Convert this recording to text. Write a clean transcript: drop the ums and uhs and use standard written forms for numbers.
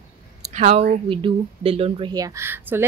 how we do the laundry here. So